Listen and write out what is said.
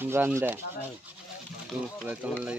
Brande. Tu sulai tonglai.